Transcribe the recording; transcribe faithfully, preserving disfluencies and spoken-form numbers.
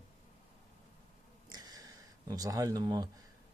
Ну, в загальному.